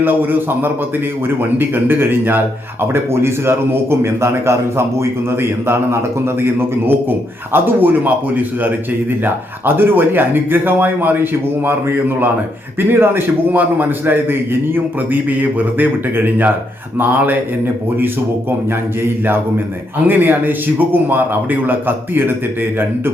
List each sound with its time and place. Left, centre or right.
0.0 s a man's voice: right
19.0 s a man's voice: right